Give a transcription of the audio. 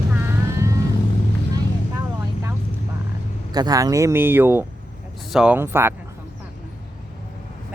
ค่ะ ให้990 บาท กระถางนี้มีอยู่ สองฝัก สองฝักนะ